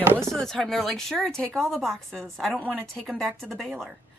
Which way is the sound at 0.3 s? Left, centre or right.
Centre.